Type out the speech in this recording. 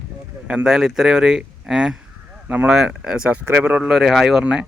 എന്തായാലും ഇത്രയും ഒരു നമ്മളെ സബ്സ്ക്രൈബറോടുള്ള ഒരു ഹായ് പറഞ്ഞേ.